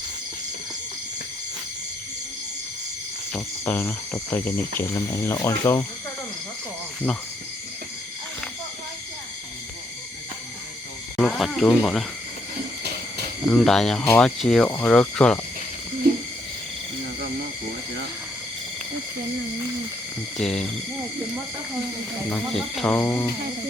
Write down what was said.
Rau taws no, rau taws ces niam tsev lawv mam li los ua zaub noj. Lub qhov cub nkaus na. Lub nrad yog hau dab tsi, hau zaub tsuag los. Ces no ces rhaub.